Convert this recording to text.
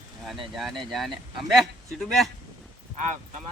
જાને જાને જાને, આમ બે સીટુ બે. આ તમારે.